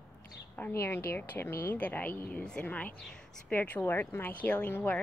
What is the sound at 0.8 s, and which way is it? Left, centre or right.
A woman's voice, left.